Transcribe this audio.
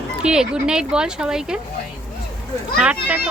কি রে, good night বল সবাইকে। হাতটা।